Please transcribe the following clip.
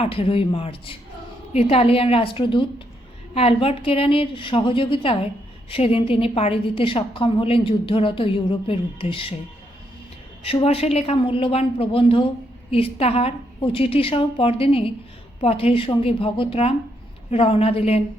18ই March. Italian রাষ্ট্রদূত Albert কেরানির সহযোগিতায় সেদিন তিনি পাড়ি দিতে সক্ষম হলেন যুদ্ধরত ইউরোপের উদ্দেশ্যে। সুভাষের লেখা মূল্যবান প্রবন্ধ, ইস্তাহার ও চিঠিসহ পরদিনই পথের সঙ্গী ভগতরাম রওনা দিলেন।